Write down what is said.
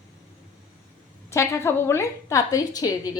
ছ্যাঁকা খাবো বলে তাড়াতাড়ি ছেড়ে দিলাম।